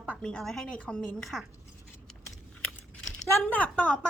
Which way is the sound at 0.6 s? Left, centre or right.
Centre.